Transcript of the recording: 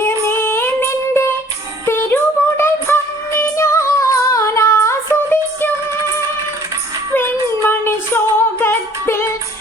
നിന്റെ തിരുവുടൽ ഭംഗി ഞാൻ ആസ്വദിക്കും. വെൺമണി ശ്ലോകത്തിൽ.